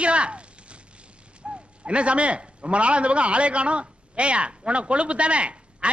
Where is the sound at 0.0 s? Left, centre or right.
Right.